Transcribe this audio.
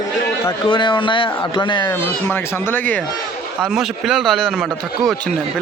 తక్కువనే ఉన్నాయి. అట్లనే మనకి సంతలోకి ఆల్మోస్ట్ పిల్లలు రాలేదన్నమాట, తక్కువ వచ్చింది.